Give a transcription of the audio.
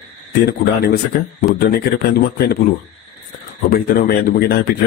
තියෙන කුඩා නිවසක මුද්‍රණය කරපු ඇඳුමක් වෙන්න පුළුවන්. ඔබ හිතනවා මේ ඇඳුම ගෙනාවේ පිට.